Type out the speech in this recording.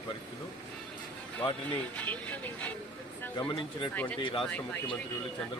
పరిస్థితులు వాటిని గమనించినటువంటి రాష్ట్ర ముఖ్యమంత్రి చంద్రబాబు.